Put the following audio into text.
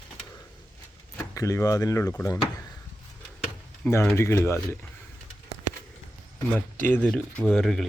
കിളിവാതിലിന്റെ ഉള്ളിൽ കൂടെ അങ്ങനെ ഇതാണൊരു കിളിവാതിൽ, മറ്റേതൊരു വേറൊരു കിളി.